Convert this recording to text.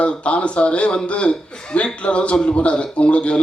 தானு சாரே வந்து வீட்டில் வந்து சொல்லிட்டு போனார், உங்களுக்கு.